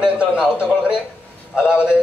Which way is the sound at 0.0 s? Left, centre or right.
Centre.